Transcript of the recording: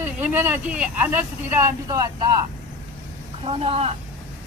외면하지 않았으리라 믿어왔다. 그러나.